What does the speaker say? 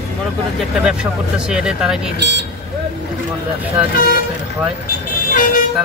মনে করেন যে একটা ব্যবসা করতেছে, এটা তারা নিয়ে নিচ্ছে। এখন ব্যবসা যদি আপনার হয়। তারা।